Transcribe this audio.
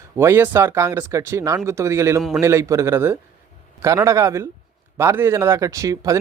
YSR Congress கட்சி 4 தொகுதிகளிலும் முன்னிலை பெறுகிறது. கர்நாடகாவில் பாரதிய ஜனதா கட்சி